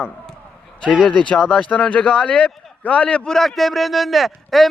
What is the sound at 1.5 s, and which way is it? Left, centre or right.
Speech, left.